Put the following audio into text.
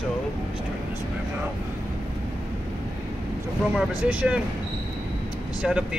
So, just turn this river up. So from our position, to set up the